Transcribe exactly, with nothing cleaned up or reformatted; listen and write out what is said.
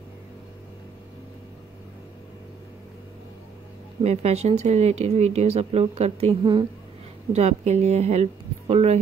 मैं फैशन से related videos upload करती हूँ जो आपके लिए हेल्पफुल रहे।